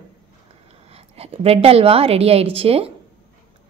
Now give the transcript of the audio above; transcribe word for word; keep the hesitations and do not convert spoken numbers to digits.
Bread halwa ready ஆயிடுச்சு.